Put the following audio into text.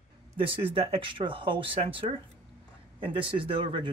This is the extra hole sensor, and this is the original.